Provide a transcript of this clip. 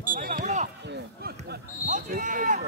예.